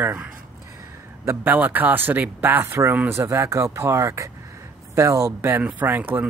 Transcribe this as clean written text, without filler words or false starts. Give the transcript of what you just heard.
The bellicosity bathrooms of Echo Park filled Ben Franklin